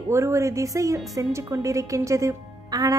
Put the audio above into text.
ஒரு ஒரு திசையில் சென்று கொண்டிருக்கின்றது. ஆனால்